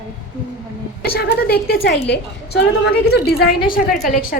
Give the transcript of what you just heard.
শাখা তো দেখতে চাইলে চলো তোমাকে কিছু ডিজাইনের শাখার কালেকশন।